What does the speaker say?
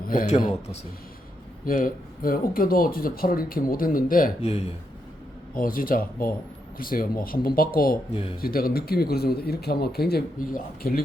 어깨는 어떠세요? 예, 어깨도 진짜 팔을 이렇게 못했는데, 예, 예. 진짜 뭐 글쎄요, 뭐 한 번 받고 예. 지금 내가 느낌이 그러지 이렇게 하면 굉장히 이게 결리.